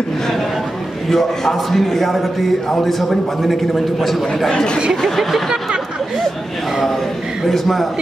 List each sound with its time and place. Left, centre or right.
1.0 s a man's voice: centre
4.5 s speech: left
5.0 s a man's voice: centre
7.4 s a man's voice: centre